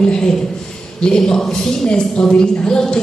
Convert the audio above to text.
حاجة، لأنه في ناس قادرين على القيام.